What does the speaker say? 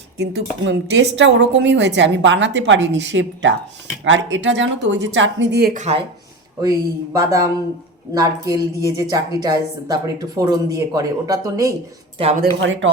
কিন্তু টেস্টটা ওরকমই হয়েছে, আমি বানাতে পারিনি শেপটা। আর এটা জানো তো ওই যে চাটনি দিয়ে খায়, ওই বাদাম নারকেল দিয়ে যে চাটনিটা, তারপরে একটু ফোড়ন দিয়ে করে, ওটা তো নেই। তাই আমাদের ঘরে টক।